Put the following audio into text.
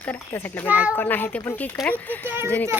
करा. त्या साईडला बेल आयकॉन आहे, ते पण क्लिक करा, जेणेकरून.